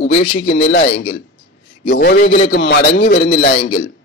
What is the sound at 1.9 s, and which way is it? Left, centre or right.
A man's voice, left.